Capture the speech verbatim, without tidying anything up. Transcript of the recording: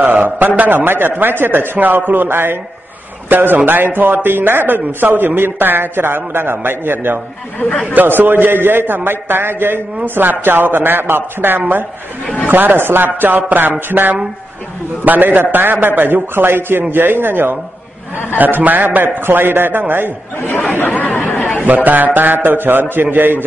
ប៉ុន្តែអាម៉េចអាត្មាចេះតែឆ្ងល់ខ្លួនឯង ទៅសំដែងធម៌ទីណាដូចមិនសូវជាមានតាច្រើន មិនដឹងអាម៉េចញាតិញោម។ ទៅសួរយាយយាយថាម៉េចតាយាយស្លាប់ចោលកណាដប់ឆ្នាំហ៎ ខ្លះតែស្លាប់ចោលប្រាំឆ្នាំ បានន័យថាតាបែបអាយុខ្លីជាងយាយណាញោម។ អាត្មាបែបខ្លីដែរដឹងហើយ បើតាតាទៅច្រើនជាងយាយ។